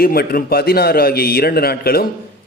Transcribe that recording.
மற்றும் 16 ஆகிய 2 நாட்களும்.